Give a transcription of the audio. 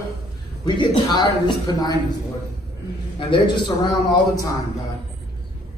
We get tired of these Peninnahs, Lord. And they're just around all the time, God.